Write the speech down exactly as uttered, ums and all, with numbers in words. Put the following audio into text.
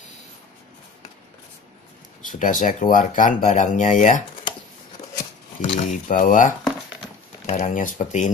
Sudah saya keluarkan barangnya ya. Di bawah barangnya seperti ini.